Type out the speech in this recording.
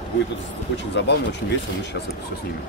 Будет очень забавно, очень весело, мы сейчас это все снимем.